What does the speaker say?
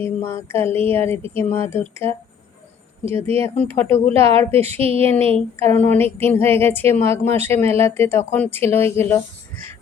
মা কালী আর এদিকে মা দুর্গা। যদিও এখন ফটোগুলো আর বেশি ইয়ে নেই, কারণ অনেক দিন হয়ে গেছে, মাঘ মাসে মেলাতে তখন ছিল এগুলো।